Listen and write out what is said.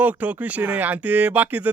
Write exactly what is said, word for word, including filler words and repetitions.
ठोक ठोक विषय नाही. आणि ते बाकीचं.